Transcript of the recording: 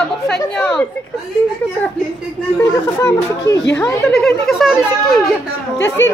Buksan nyo. Hindi kasama si Kia. Talaga hindi kasali si Kia. Justin.